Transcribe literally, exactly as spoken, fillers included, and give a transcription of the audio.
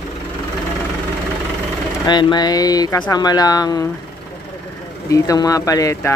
Ayan, may kasama lang ditong mga paleta.